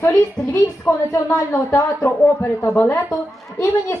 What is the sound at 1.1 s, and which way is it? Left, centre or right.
Speech, left.